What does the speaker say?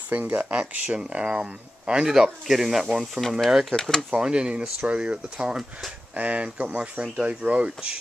Finger action. I ended up getting that one from America. Couldn't find any in Australia at the time, and got my friend Dave Roach.